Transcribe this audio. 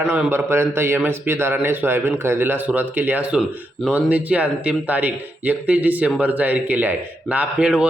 नोव्हेंबरपर्यंत MSP दराने soybean खरेदीला सुरुवात केली असून नोंदणीची अंतिम तारीख 31 डिसेंबर जाहीर केली आहे. नाफेड व